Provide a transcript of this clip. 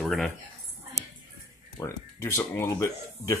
We're gonna do something a little bit different.